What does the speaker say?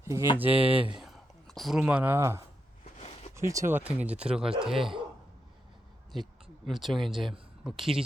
이게 이제 구루마나 휠체어 같은 게 이제 들어갈 때 일종의 이제 뭐 길이.